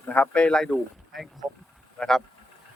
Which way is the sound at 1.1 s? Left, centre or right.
Centre.